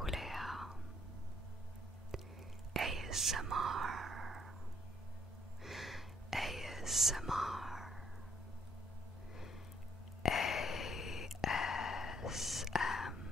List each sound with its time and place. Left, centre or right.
0.0 s whispering: centre
2.7 s whispering: right
5.7 s whispering: centre
10.2 s sigh: left
12.4 s whispering: centre